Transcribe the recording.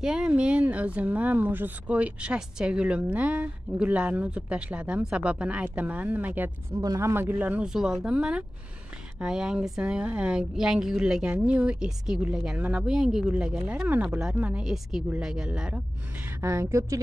Men o'zimni мужской счастье gulimni gullarini uzib tashladim. Sababini aytaman, nimaga buni hamma gullarini uzib oldim. Mana yangisini, yangi gullaganyu eski gullagan. Mana bu yangi gullaganlari, mana bular mana eski gullaganlari. Ko'pchilik.